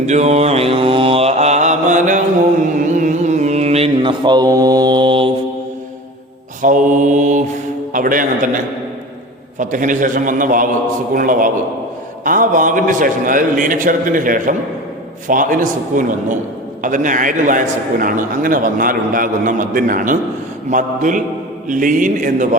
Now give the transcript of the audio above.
ജൂഇൻ വആമനഹും മിൻ ഖൗഫ്. ഖൗഫ് അവിടെ അങ്ങനെ തന്നെ ഫത്ഹിന് ശേഷം വന്ന വാവ്, സുക്കൂണുള്ള വാവ്, ആ വാവിന്റെ ശേഷം, അതായത് ലീനക്ഷരത്തിന്റെ ശേഷം ഫാഇന് സുക്കൂൻ വന്നു. അതന്നെ ആരിളായ സുക്കൂനാണ്. അങ്ങനെ വന്നാൽ ഉണ്ടാകുന്ന മദ്ദിനാണ് മദ്ദുൽ ലീൻ എന്ന്.